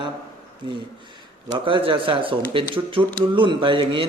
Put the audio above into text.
บ นี่ เราก็จะสะสมเป็นชุดๆรุ่นๆไปอย่างนี้